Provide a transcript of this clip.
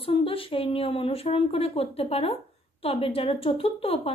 পছন্দ সেই নিয়ম অনুসরণ করে করতে পারো। তবে যারা চতুর্থ।